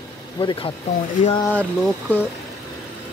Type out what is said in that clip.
वो दिखाता हूँ यार, लोग।